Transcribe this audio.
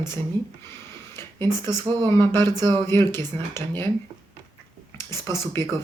Więc to słowo ma bardzo wielkie znaczenie. Sposób jego